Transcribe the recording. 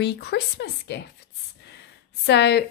Christmas gifts. So